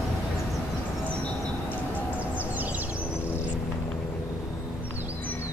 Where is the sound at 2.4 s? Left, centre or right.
Right.